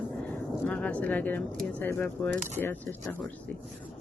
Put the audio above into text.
আমার কাছে লাগে আমি তিন চারবার ভয়েস দেওয়ার চেষ্টা করছি।